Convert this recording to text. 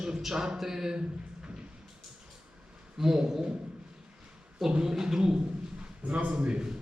Вивчати мову одну і другу. Зразу дві.